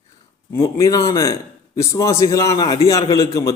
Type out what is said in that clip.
முஃமினான விசுவாசிகளான அடியார்களுக்கு.